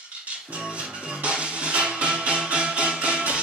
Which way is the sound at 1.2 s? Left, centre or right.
Right.